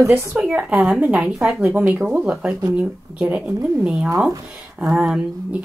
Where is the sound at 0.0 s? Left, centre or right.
Right.